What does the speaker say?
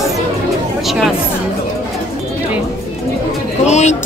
Час. Три. Кому.